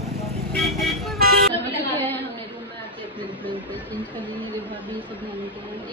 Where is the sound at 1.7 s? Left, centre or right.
Centre.